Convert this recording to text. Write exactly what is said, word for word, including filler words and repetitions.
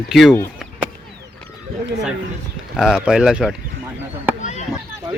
Q. हा पहिला shot.